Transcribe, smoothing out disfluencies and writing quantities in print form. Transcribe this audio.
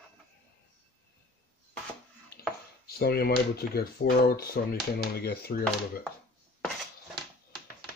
Some you might be able to get 4 out, some you can only get 3 out of it.